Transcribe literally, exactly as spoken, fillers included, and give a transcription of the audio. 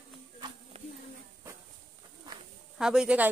हा बाई, इथे काय?